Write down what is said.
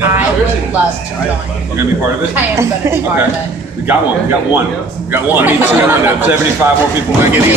I would love to join. You're gonna be part of it? I am going to be part of it. We got one. We got one. We got one. We need 275 more people.